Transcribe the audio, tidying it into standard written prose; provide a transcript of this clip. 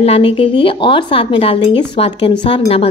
लाने के लिए, और साथ में डाल देंगे स्वाद के अनुसार नमक।